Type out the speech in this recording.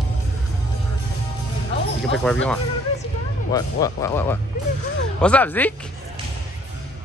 You can pick whatever you want. What? What's up, Zeke?